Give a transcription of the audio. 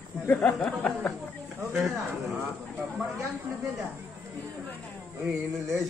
Ini.